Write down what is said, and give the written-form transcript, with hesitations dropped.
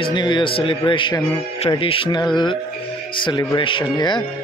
New Year celebration, traditional celebration, yeah.